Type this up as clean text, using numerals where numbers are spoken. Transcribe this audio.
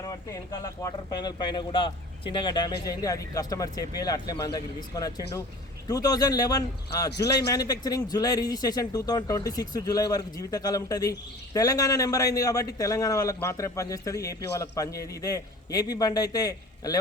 కనబడితే వెనకాల quarter panel పైన కూడా చిన్నగా డ్యామేజ్ అయింది. అది కస్టమర్ చేపియాలి, అట్లే మన దగ్గర తీసుకొని వచ్చిండు. 2011 July manufacturing, July registration, 2026 July వరకు జీవితకాలం ఉంటుంది. తెలంగాణ నెంబర్ అయింది కాబట్టి తెలంగాణ వాళ్ళకి మాత్రమే పనిచేస్తుంది, ఏపీ వాళ్ళకి పనిచేయదు. ఇదే ఏపీ బండి అయితే.